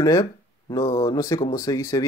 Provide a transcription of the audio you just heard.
No sé cómo se dice bien.